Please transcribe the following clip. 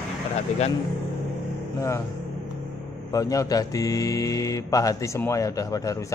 Perhatikan. Nah, bautnya udah dipahati semua ya, udah pada rusak.